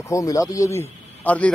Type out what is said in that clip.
खो मिला तो ये भी अर्ली।